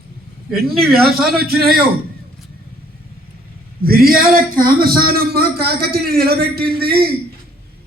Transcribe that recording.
ఎన్ని వ్యాసాలు వచ్చినాయో. విరియాల కామసానమ్మ కాకతిని నిలబెట్టింది.